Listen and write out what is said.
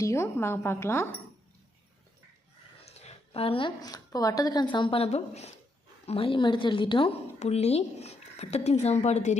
தெரியும். வாங்க பார்க்கலாம். பாருங்கள், இப்போ வட்டத்துக்கான சமன்பாடு மையம் எடுத்து எழுதிட்டோம். புள்ளி வட்டத்தின் சமன்பாடு தெரியும்.